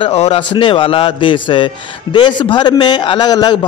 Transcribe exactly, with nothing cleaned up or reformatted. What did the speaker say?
और हंसने वाला देश है। देश भर में अलग अलग।